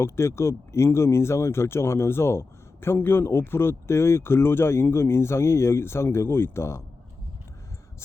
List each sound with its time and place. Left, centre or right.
0.0 s speech: left